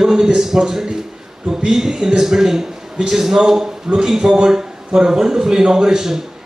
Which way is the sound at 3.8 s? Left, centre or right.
Right.